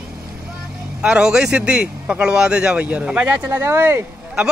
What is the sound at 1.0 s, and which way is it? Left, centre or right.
Speech, centre.